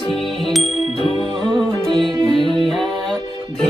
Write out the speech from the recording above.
दुनिया।